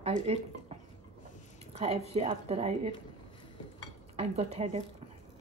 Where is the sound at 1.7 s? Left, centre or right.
Centre.